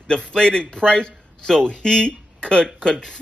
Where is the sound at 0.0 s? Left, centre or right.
Left.